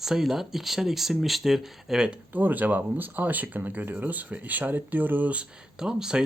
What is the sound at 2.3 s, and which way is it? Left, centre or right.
Speech, right.